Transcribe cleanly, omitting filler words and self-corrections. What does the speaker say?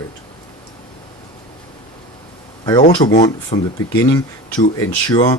it. I also want from the beginning to ensure